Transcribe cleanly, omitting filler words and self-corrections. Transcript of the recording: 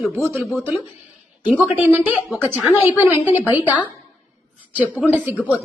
బూతులు బూతులు. ఇంకొకటి ఏంటంటే ఒక ఛానల్ అయిపోయిన వెంటనే బయట చెప్పుకుంటే సిగ్గుపోతుంది.